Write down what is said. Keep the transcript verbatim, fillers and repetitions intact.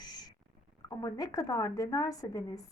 Ama ne kadar denerse denesin.